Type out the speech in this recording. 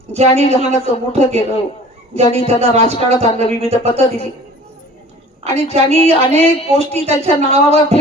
ज्यांनी लहानाचं मोठं केलं, ज्यांनी त्यांना राजकारणात आणलं, विविध पदं दिली आणि ज्यांनी अनेक गोष्टी त्यांच्या नावावर.